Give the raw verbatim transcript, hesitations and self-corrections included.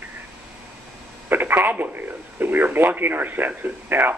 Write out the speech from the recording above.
But the problem is that we are blunting our senses. Now,